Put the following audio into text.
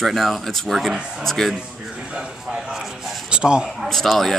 Right now, it's working. It's good. Stall. Stall, yeah.